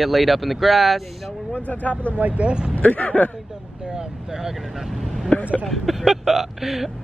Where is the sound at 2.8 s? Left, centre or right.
Left.